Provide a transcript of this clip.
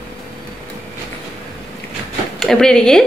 எப்படி இருக்கு?